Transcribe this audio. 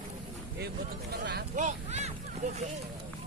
Mboten semerap.